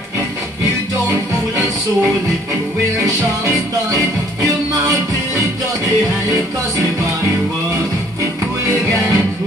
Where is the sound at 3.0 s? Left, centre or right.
Right.